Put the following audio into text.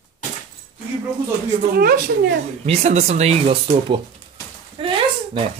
Tukaj je prav hudo, tukaj je prav hudo. Strašen je. Mislim, da sem na iglo stopil. Res? Ne.